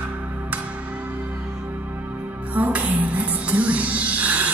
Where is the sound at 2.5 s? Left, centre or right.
Right.